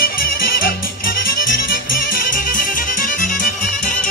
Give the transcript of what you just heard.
(no speech)